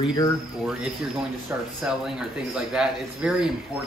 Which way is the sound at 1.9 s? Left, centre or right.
Centre.